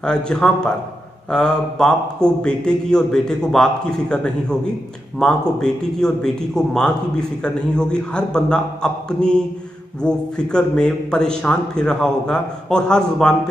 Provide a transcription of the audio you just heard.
जहाँ पर बाप को बेटे की और बेटे को बाप की फ़िक्र नहीं होगी, माँ को बेटी की और बेटी को माँ की भी फ़िक्र नहीं होगी। हर बंदा अपनी वो फ़िक्र में परेशान फिर रहा होगा और हर ज़ुबान।